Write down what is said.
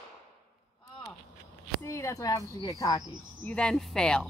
Oh, see, that's what happens when you get cocky. You then fail.